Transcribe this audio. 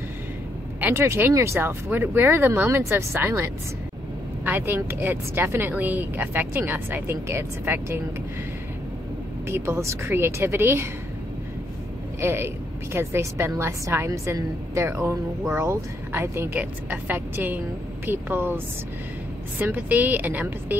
Entertain yourself. Where are the moments of silence? I think it's definitely affecting us. I think it's affecting people's creativity because they spend less times in their own world. I think it's affecting people's sympathy and empathy.